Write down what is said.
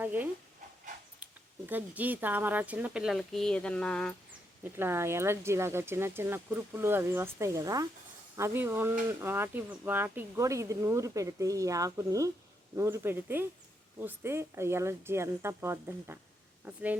అలాగే గజ్జి, తామర, చిన్నపిల్లలకి ఏదన్నా ఇట్లా ఎలర్జీ లాగా చిన్న చిన్న కురుపులు అవి వస్తాయి కదా, అవి వాటికి కూడా ఇది నూరి పెడితే, ఈ ఆకుని నూరి పెడితే పూస్తే ఎలర్జీ అంతా పోద్దంట. అసలు.